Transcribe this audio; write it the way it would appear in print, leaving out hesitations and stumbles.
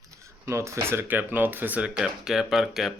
North ফেসের cap, north ফেসের cap, cap আর cap.